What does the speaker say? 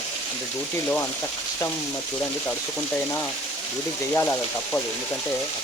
అంటే డ్యూటీలో అంత కష్టం. మరి చూడండి, తడుచుకుంటే అయినా డ్యూటీ చేయాలి, అది తప్పదు. ఎందుకంటే.